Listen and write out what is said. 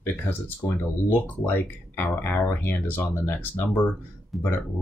because it's going to look like our hour hand is on the next number, but it